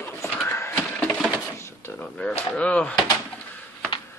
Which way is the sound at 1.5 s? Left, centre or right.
Left.